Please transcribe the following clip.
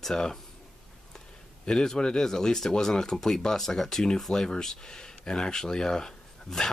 It is what it is. At least it wasn't a complete bust. I got two new flavors, and actually that